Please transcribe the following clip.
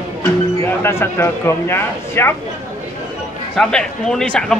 Di atas ada gongnya, siap. Sampai muni sak.